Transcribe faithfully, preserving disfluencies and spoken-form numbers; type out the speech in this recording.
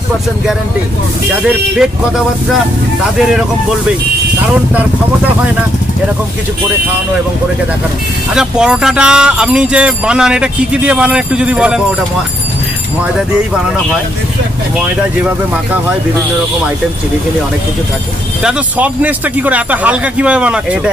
Percent guarantee. যাদের fake কথাবার্তা তাদের এরকম বলবেই, কারণ তার ক্ষমতা হয় না এরকম কিছু করে খাওয়ানো এবং করে দেখানো। আচ্ছা, পরোটাটা আপনি যে বানান এটা কি কি দিয়ে বানান একটু যদি বলেন? পরোটা ময়দা দিয়েই বানানো হয়। ময়দা যেভাবে মাখা হয়, বিভিন্ন রকম আইটেম, চিনি চিনি অনেক কিছু থাকে। এত সফটনেসটা কি করে, এত হালকা কিভাবে বানাচ্ছ? এটা।